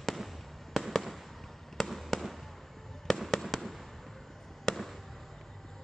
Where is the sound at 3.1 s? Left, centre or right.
Left.